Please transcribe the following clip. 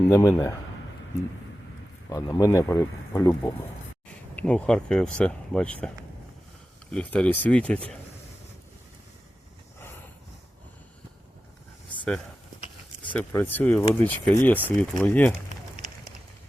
Не мене. Ладно, мене по-любому. Ну, в Харкові все, бачите, ліхтарі світять. Все працює, водичка є, світло є.